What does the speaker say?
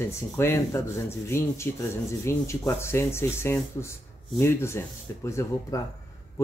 150, 220, 320, 400, 600, 1200. Depois eu vou para